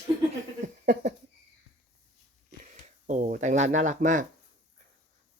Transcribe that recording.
โอ้แต่งร้านน่ารักมาก